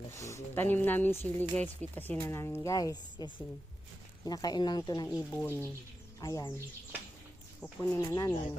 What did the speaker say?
Tanim namin sili, guys, pitasin na namin, guys. Kasi kinakain lang to ng ibon. Ayan. Kukunin na namin.